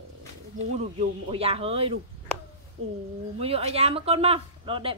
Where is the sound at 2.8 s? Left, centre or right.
Right.